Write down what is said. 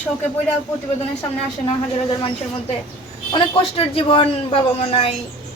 শোকে পড়া প্রতিবেদনের সামনে আসে না হাজার হাজার মানুষের মধ্যে। অনেক কষ্টের জীবন, বাবা মা নাই।